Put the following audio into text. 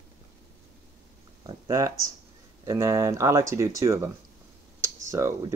Like that. And then I like to do two of them. So we do